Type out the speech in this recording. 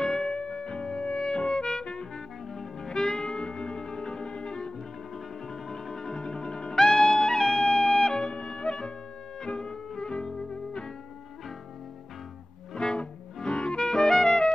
(no speech)